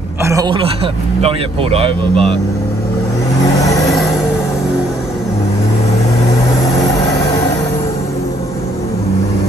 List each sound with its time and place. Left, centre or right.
0.2 s speech: centre
3.7 s music: centre